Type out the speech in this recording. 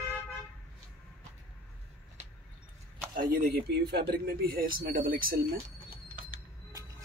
ये देखिए PV fabric में भी है इसमें XXL में।